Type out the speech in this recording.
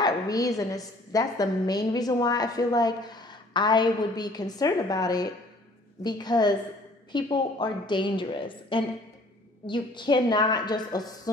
Reason is, that's the main reason why I feel like I would be concerned about it, because people are dangerous and you cannot just assume.